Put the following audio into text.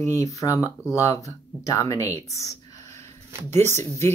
From Love Dominates. This video.